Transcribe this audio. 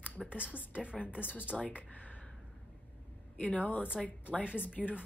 But this was different. This was like, you know, it's like life is beautiful.